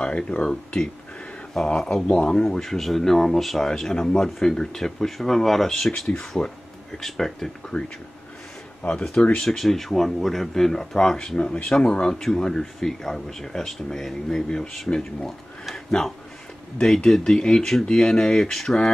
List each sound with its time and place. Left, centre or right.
0.0 s speech: left
6.4 s speech: left
7.0 s speech: centre
8.8 s speech: left
9.2 s speech: centre
9.6 s speech: centre